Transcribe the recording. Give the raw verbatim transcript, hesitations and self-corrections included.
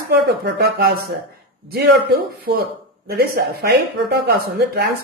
Transport protocols zero to four that is five protocols வந்து.